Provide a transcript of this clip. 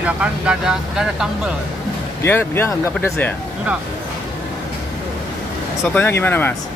Kan nggak ada sambal. Dia nggak pedas ya? Enggak. Sotonya gimana, Mas?